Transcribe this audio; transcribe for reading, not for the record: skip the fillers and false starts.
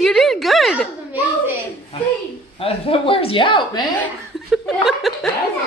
You did good. That was amazing. That wears you out, man. That's